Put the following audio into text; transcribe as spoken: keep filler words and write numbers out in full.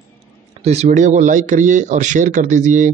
तो इस वीडियो को लाइक करिए और शेयर कर दीजिए।